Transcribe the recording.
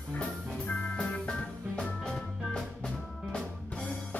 (no speech)